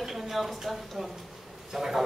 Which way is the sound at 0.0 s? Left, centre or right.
Centre.